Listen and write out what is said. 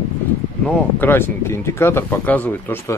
Но красненький индикатор показывает то, что